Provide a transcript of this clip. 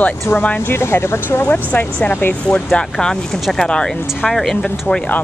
I'd like to remind you to head over to our website, santafeford.com. You can check out our entire inventory.